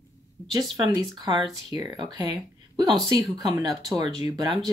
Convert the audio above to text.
Just from these cards here, okay? We're going to see who coming up towards you, but I'm